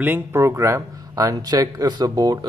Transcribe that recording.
Blynk program and check if the board